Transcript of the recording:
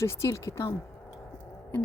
Вже стільки там.